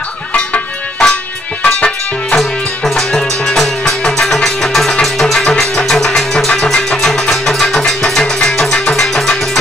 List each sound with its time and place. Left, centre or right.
1.0 s music: centre
2.3 s music: centre